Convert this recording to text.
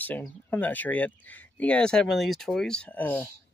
Soon. I'm not sure yet. You guys have one of these toys?